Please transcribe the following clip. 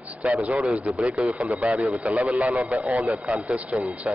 Status order is the breakaway from the barrier with a level line out by all the contestants.